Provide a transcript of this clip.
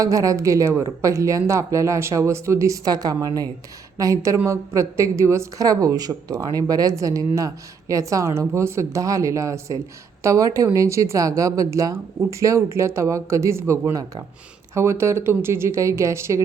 घरात गेल्यावर पहिल्यांदा आपल्याला अशा वस्तू दिसता कामा नयेत, नाहीतर मग प्रत्येक दिवस खराब होऊ शकतो आणि बऱ्याच जणींना याचा अनुभवसुद्धा आलेला असेल. तवा ठेवण्याची जागा बदला. उठल्या उठल्या तवा कधीच बघू नका. हवं तर तुमची जी काही गॅस शेगडी.